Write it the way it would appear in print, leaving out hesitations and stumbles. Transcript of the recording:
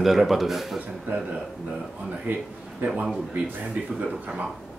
The right part of The placenta, the on the head, that one would be very difficult to come out.